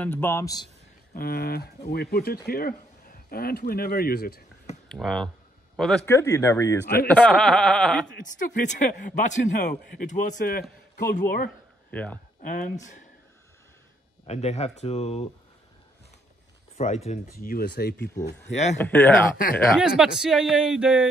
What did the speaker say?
Bombs. We put it here and we never use it. Wow. Well, that's good you never used it. It's stupid, but you know, it was a Cold War. Yeah. And they have to frighten USA people. Yeah? Yeah. Yes, but CIA,